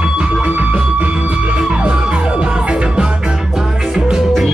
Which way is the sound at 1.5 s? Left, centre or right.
Right.